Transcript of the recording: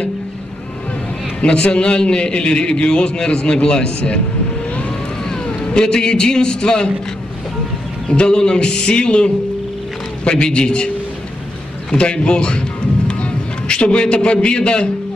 Национальные или религиозные разногласия. Это единство дало нам силу победить. Дай Бог, чтобы эта победа